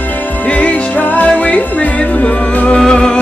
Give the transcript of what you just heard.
Each time we made love.